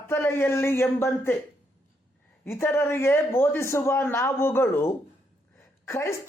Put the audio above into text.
ಕತ್ತಲೆಯಲ್ಲಿ ಎಂಬಂತೆ ಇತರರಿಗೆ ಬೋಧಿಸುವ ನಾವುಗಳು ಕ್ರೈಸ್ತ.